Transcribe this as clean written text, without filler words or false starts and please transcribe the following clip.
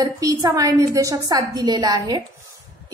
तर पीचा वाय निर्देशक 7 दिलेला आहे.